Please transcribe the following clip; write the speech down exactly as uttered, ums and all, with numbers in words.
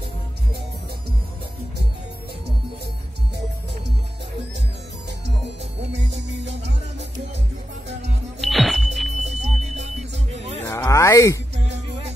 Ai!